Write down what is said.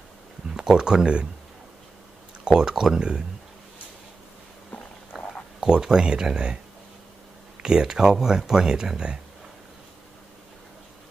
โกรธคนอื่น โกรธคนอื่น โกรธเพราะเหตุอะไร เกลียดเขาเพราะเหตุอะไร